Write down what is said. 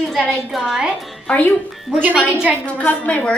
That I got. Are you? We're gonna make a ginormous copy my work.